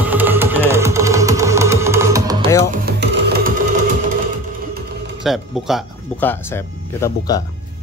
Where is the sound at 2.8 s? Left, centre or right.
Right.